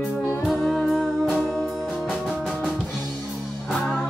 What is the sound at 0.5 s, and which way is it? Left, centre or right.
Music, centre.